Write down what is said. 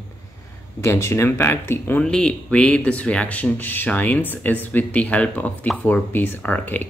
Genshin Impact. The only way this reaction shines is with the help of the 4-piece Arche.